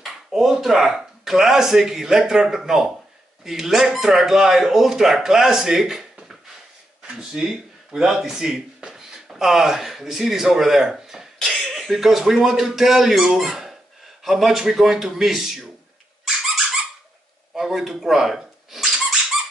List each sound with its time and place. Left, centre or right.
0.3 s speech: centre
7.0 s a sound: centre
7.4 s speech: centre
10.9 s a sound: centre
11.7 s speech: centre
17.6 s squeak: centre